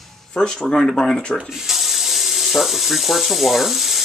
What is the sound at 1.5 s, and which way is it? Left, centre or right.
Sink, centre.